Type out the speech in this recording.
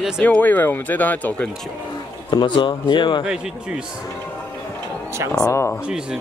因为我以为我们这段会走更久。怎么说？你以为可以去巨石？哦，巨石。